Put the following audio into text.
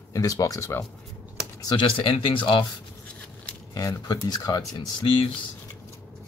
In this box as well. So just to end things off and put these cards in sleeves.